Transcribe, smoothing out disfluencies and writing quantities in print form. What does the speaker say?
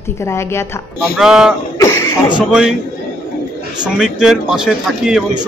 कराया गया था। আমরা সবসময় শ্রমিকদের পাশে থাকি এবং।